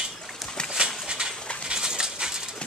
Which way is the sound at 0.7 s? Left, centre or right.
Right.